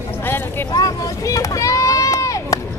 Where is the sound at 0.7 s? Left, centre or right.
Left.